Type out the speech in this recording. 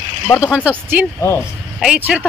برضو 65. آه. اي تيشيرت.